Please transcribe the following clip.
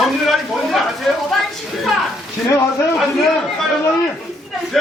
법률안이 뭔지 아세요? 법안 심사. 진행하세요, 진행. 위원장님.